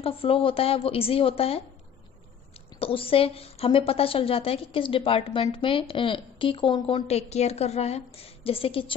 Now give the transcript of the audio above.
का फ्लो होता है वो इजी होता है, तो उससे हमें पता चल जाता है कि किस डिपार्टमेंट में की कौन कौन टेक केयर कर रहा है। जैसे कि।